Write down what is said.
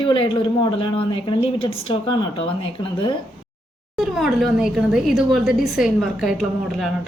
അടിപൊളിയായിട്ടുള്ള ഒരു മോഡലാണ് വന്നേക്കുന്നത്. ലിമിറ്റഡ് സ്റ്റോക്കാണ് കേട്ടോ വന്നേക്കണത്. ഒരു മോഡൽ വന്നേക്കണത് ഇതുപോലത്തെ ഡിസൈൻ വർക്കായിട്ടുള്ള മോഡലാണ്.